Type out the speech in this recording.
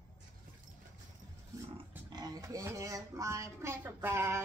And here's my pencil bag.